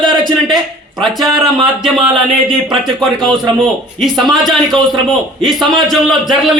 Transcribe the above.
Direction అంటే ప్రచార మాధ్యమాలు అనేది ప్రతి ఒక్కరికి అవసరము, ఈ సమాజానికి అవసరము. ఈ సమాజంలో జర్నలిజం.